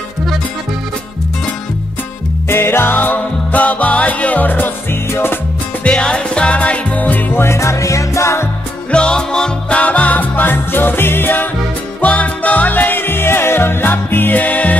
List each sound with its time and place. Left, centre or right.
2.4 s music: left
5.9 s music: centre; by 7.5 s left
7.5 s music: left
8.9 s music: centre
9.8 s music: left
12.0 s music: left